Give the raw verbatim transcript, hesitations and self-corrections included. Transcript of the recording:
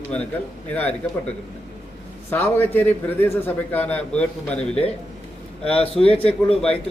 மனுக்கள் நிராகரிக்கப்பட்டிருக்கின்றன. சாவகச்சேரி பிரதேச சபைக்கான வேட்பு மனுவிலே அஹ், சுயேட்சை குழு வைத்து.